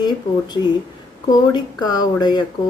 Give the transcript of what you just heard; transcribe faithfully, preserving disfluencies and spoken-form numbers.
போற்றி. கோடிக்காவுடைய.